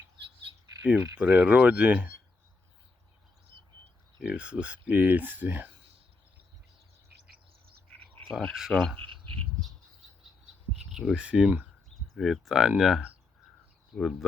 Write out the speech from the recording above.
І в природі, і в суспільстві. Так що усім вітання.